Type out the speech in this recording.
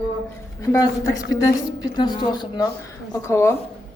Chyba tak z 15 osób, no, około.